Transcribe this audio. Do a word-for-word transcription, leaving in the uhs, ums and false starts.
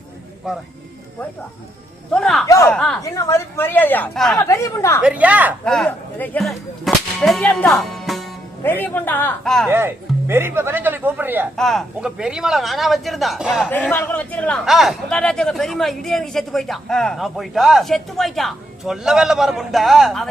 வரேன். போயிட்டு வா. சொல்றா. ஆ. யோ, என்ன மதிப்பு மரியாதையா? ஆமா, பெரிய புண்டா. பெரியா? பெரியண்டா, பெரிய புண்டா. ஏய், பெரிய பெரிய சொல்லி கூப்பிடுறியா? உங்க பெரியமால நானா வச்சிருந்தா? பெரியமால கூட வச்சிருக்கலாம். ஆ. முந்தாநேத்து எங்க பெரியம்மா இடியங்கி செத்து போயிட்டான். நான் போயிட்டா? செத்து போயிட்டா. சொல்லவே இல்ல பாரு புண்டா. அவ.